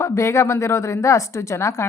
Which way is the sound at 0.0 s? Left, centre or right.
Left.